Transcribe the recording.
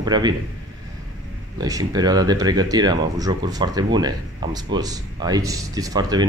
Prea bine. Noi și în perioada de pregătire am avut jocuri foarte bune, am spus. Aici știți foarte bine.